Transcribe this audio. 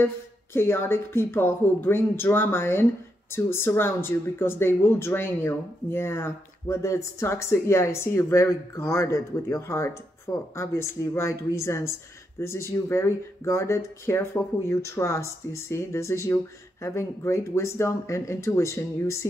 Chaotic people who bring drama in to surround you because they will drain you. Yeah, whether it's toxic. Yeah, I see you're very guarded with your heart for obviously right reasons. This is you very guarded, careful who you trust. You see, this is you having great wisdom and intuition. You see.